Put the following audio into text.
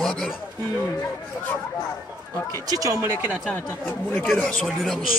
Mwagala. Okay, ki kyomulekera taata? Mulekera aswadira.